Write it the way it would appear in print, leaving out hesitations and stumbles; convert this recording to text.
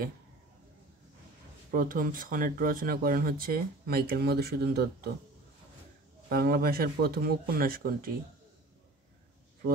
প্রথম সনেট রচনা করেন হচ্ছে মাইকেল মধুসূদন দত্ত। বাংলা ভাষার প্রথম উপন্যাস কোনটি?